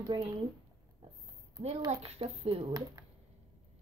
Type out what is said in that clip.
Bringing a little extra food.